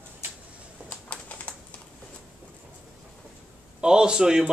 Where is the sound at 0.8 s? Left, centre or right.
Left.